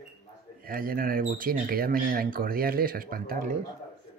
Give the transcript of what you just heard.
Ya llenan el buchino, que ya han venido a incordiarles, a espantarles.